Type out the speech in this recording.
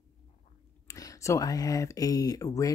So I have a red